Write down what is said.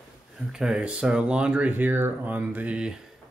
Okay, so laundry here on the